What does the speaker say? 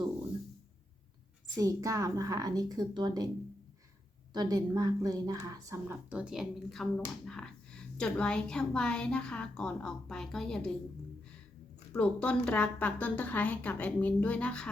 049 นะคะ อันนี้คือตัวเด่น ตัวเด่นมากเลยนะคะสำหรับตัวที่แอดมินคำนวณนะคะ จดไว้แคปไว้นะคะ ก่อนออกไปก็อย่าลืม ปลูกต้นรักปักต้นตะไคร้ให้กับแอดมินด้วยนะคะ